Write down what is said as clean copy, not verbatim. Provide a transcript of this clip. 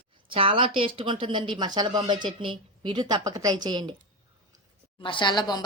చాలా టేస్ట్గా ఉంటుందండి మసాలా బొంబాయి చట్నీ. మీరు తప్పక ట్రై చేయండి. మసాలా బొంబాయి.